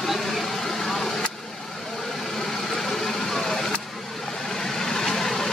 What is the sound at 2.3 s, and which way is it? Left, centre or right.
Vehicle, centre.